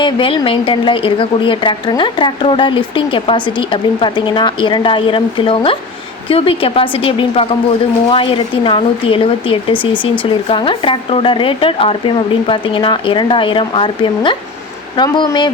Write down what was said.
Well மெயின்டெனில் இருக்கக்கூடிய டிராக்டருங்க. டிராக்டரோட lifting capacity அப்படின்னு பார்த்தீங்கன்னா 2000 கிலோங்க. கியூபிக் கெப்பாசிட்டி அப்படின்னு பார்க்கும்போது 3478 சிசின்னு சொல்லியிருக்காங்க. டிராக்டரோட ரேட்டட் ஆர்பிஎம் அப்படின்னு பார்த்தீங்கன்னா 2000 ஆர்பிஎம்ங்க. ரொம்பவுமே.